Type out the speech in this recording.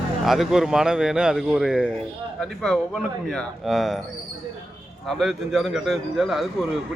அதுக்கு ஒரு மனம் வேணும், அதுக்கு ஒரு கண்டிப்பா ஒவ்வொன்றுக்கும்யா. நல்லது செஞ்சாலும் கெட்டது செஞ்சாலும் அதுக்கு ஒரு.